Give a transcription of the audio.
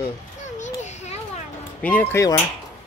那明天还玩吗？明天可以玩。